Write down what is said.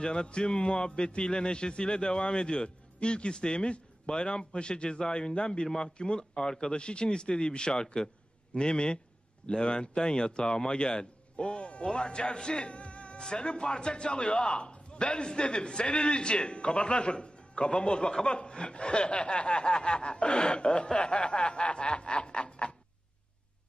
Can'a tüm muhabbetiyle neşesiyle devam ediyor. İlk isteğimiz Bayrampaşa cezaevinden bir mahkumun arkadaşı için istediği bir şarkı. Ne mi? Levent'ten yatağıma gel. Ulan Cemşit, senin parça çalıyor ha. Ben istedim senin için. Kapat lan şunu. Kafamı bozma, kapat.